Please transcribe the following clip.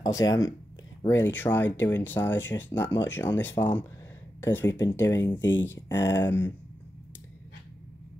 Obviously, I haven't really tried doing silage that much on this farm because we've been doing the